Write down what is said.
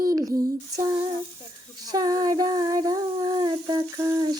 চাঁদ সারা রাত আকাশ।